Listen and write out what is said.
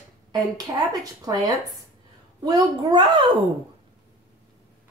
And cabbage plants will grow.